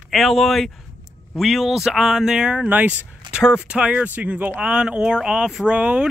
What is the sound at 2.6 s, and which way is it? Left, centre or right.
Speech, right.